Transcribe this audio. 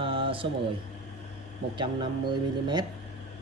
Số 10 150 mm.